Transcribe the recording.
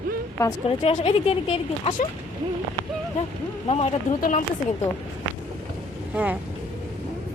Punch করে চলে আসো, এদিক দিয়ে, এদিক দিয়ে, এদিক দিয়ে আসো। মামা, এটা দ্রুত নামতেছে কিন্তু। হ্যাঁ।